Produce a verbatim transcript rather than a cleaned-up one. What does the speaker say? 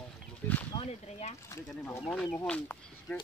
Mao ni Drea. Di kani mao. Mo ni mohon.